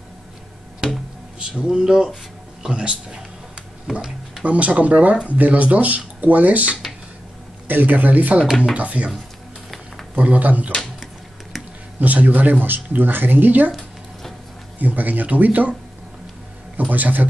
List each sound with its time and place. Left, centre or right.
0.8 s music: centre
1.6 s a man's voice: centre
4.5 s speech: right
10.1 s speech: right
12.0 s speech: right
14.8 s speech: right
16.9 s speech: right